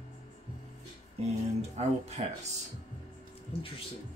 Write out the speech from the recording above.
And I will pass. Interesting.